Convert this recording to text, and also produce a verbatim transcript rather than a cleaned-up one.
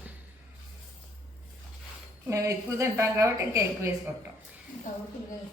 మేము ఎక్కువ తింటాం కాబట్టి ఇంకా ఎక్కువ వేసుకుంటాం.